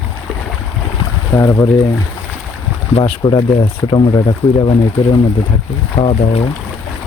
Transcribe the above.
তারপরে বাঁশকোটা দেয়, ছোটো মোটো একটা কুইরা বানিয়ে কুইরার মধ্যে থাকে, খাওয়া দাওয়া।